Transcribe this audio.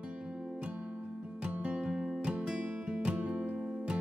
(no speech)